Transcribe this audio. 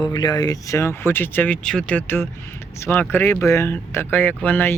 Додаються. Хочеться відчути ту смак риби, така, як вона.